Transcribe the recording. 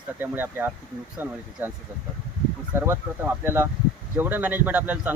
त्यामुळे आपले आर्थिक नुकसान होण्याचे चान्सेस असतात. मग सर्वात प्रथम आपल्याला जेवढं मॅनेजमेंट आपल्याला चांगलं.